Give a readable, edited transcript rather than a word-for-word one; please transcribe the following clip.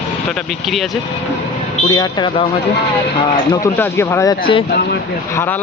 তো এটা বিক্রি আছে, 20,000 টাকা দাম আছে। আর নতুনটা আজকে ভাড়া যাচ্ছে হারালা।